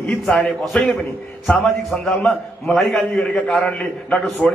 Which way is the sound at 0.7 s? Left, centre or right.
Centre.